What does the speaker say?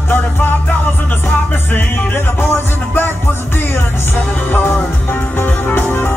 $35 in the slot machine. Yeah, the boys in the back was a deal in the seventh card.